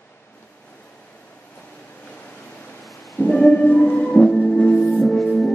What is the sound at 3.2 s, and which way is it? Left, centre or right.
Music, centre.